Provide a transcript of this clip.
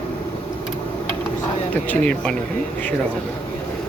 এটা চিনির পানি, হ্যাঁ, সেরা হবে।